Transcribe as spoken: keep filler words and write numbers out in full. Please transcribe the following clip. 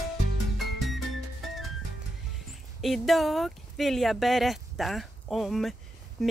Idag vill jag berätta om.